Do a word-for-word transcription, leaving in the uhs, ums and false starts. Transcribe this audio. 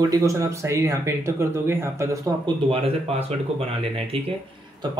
Security question आप सही यहाँ पे इंटर कर दोगे। यहाँ पर दोस्तों आपको दोबारा से पासवर्ड को बना लेना है, ठीक है। तो।